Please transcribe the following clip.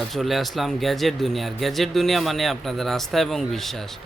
চলে আসলাম গ্যাজেট দুনিয়ার। গ্যাজেট দুনিয়া মানে আপনাদের আস্থা এবং বিশ্বাস।